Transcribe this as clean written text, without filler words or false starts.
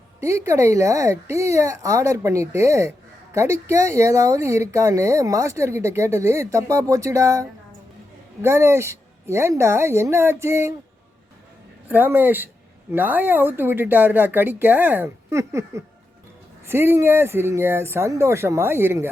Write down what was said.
Tea கடையில் டீயை order பண்ணிட்டு கடிக்க ஏதாவது இருக்கான்னு மாஸ்டர்கிட்ட கேட்டது தப்பாக போச்சுடா. கணேஷ், ஏண்டா என்ன ஆச்சு? ரமேஷ், நாயை அவுத்து விட்டுட்டாருடா கடிக்க. சிரிங்க சிரிங்க, சந்தோஷமாக இருங்க.